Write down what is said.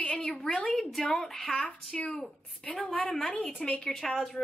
And you really don't have to spend a lot of money to make your child's room